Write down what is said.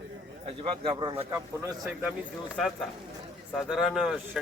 अजिबात घाबरू नका. पुनश्च एकदा मी दिवसाचा साधारण.